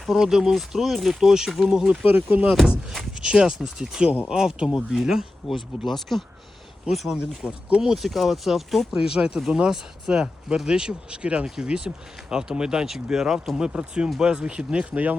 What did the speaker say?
Продемонструю для того, щоб ви могли переконатись в чесності цього автомобіля. Ось, будь ласка, ось вам VIN-код. Кому цікаве це авто, приїжджайте до нас. Це Бердичів, Шкіряників 8, автомайданчик Біаравто. Ми працюємо без вихідних. Наявно.